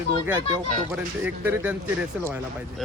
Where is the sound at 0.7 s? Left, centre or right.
Centre.